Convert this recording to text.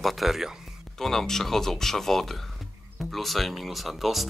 Bateria. Tu nam przechodzą przewody plusa i minusa do